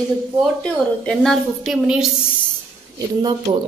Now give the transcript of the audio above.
இது போட்டு ஒரு 10 or 15 minutes இருந்தால் போதும்.